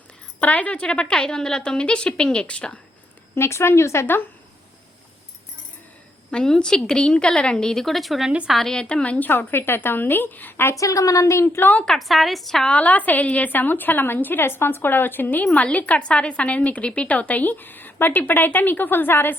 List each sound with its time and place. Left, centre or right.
0.3 s a woman's voice: left
3.3 s speech: left
6.3 s a woman's voice: centre
8.7 s a woman's voice: centre; by 10.8 s left
10.8 s a woman's voice: left
11.4 s a woman's voice: left
11.9 s a woman's voice: centre
12.7 s a woman's voice: left